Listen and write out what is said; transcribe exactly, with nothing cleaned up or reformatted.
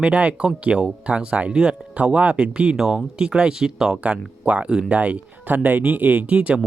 ไม่ได้ข้องเกี่ยวทางสายเลือด ทว่าเป็นพี่น้องที่ใกล้ชิดต่อกันกว่าอื่นใด ทันใดนี้เองที่จมู